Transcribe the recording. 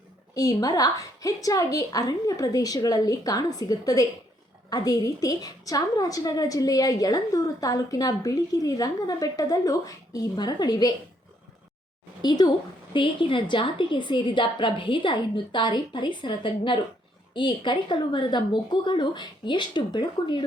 ಈ ಮರ ಹೆಚ್ಚಾಗಿ ಅರಣ್ಯ ಪ್ರದೇಶಗಳಲ್ಲಿ ಕಾಣಸಿಗುತ್ತದೆ. ಅದೇ ರೀತಿ ಚಾಮರಾಜನಗರ ಜಿಲ್ಲೆಯ ಯಳಂದೂರು ತಾಲೂಕಿನ ಬಿಳಿಗಿರಿ ರಂಗನ ಬೆಟ್ಟದಲ್ಲೂ ಈ ಮರಗಳಿವೆ. ಇದು ತೇಗಿನ ಜಾತಿಗೆ ಸೇರಿದ ಪ್ರಭೇದ ಎನ್ನುತ್ತಾರೆ ಪರಿಸರ ತಜ್ಞರು. ಈ ಕರಿಕಲ್ಲು ಮರದ ಮೊಗ್ಗುಗಳು ಎಷ್ಟು ಬೆಳಕು.